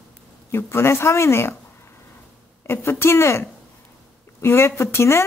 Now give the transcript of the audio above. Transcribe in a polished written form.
6분의 3이네요. 6FT는